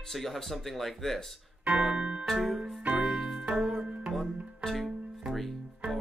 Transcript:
So you'll have something like this. 1, 2, 3, 4, 1, 2, 3, 4.